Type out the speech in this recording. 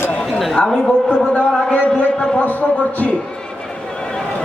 আমি বক্তব্য দেওয়ার আগে দু একটা প্রশ্ন করছি।